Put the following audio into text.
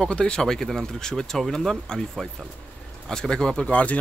পক্ষ থেকে সবাইকে জানাই আন্তরিক শুভেচ্ছা অভিনন্দন। আমি ফয়সাল। আজকে দেখাবো আপনাকে অরিজিনাল।